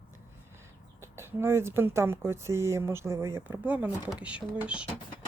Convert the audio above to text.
Тут навіть з бентамкою цієї, можливо, є проблема, але поки що лише.